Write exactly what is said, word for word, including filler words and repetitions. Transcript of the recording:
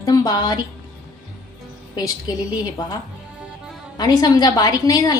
एकदम बारीक पेस्ट केलेली आहे पहा. आणि समजा बारीक नाही झाला.